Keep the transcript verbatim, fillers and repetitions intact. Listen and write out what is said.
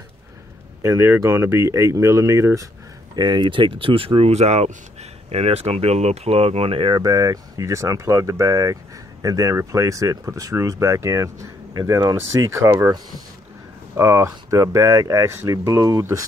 And they're gonna be eight millimeters. And you take the two screws out, and there's gonna be a little plug on the airbag. You just unplug the bag and then replace it, put the screws back in. And then on the seat cover, uh, the bag actually blew the,